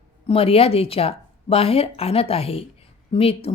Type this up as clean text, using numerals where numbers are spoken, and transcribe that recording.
मर्यादेच्या बाहेर आणत आहे. मी.